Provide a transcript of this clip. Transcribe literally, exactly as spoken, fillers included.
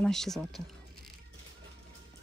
dwanaście złotych.